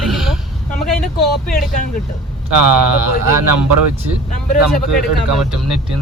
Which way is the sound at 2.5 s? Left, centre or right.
Right.